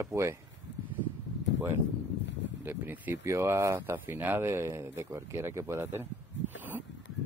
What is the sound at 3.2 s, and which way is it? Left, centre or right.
Speech, right.